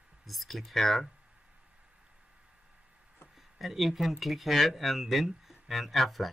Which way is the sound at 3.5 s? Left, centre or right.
Centre.